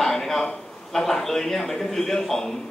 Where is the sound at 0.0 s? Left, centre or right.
Centre.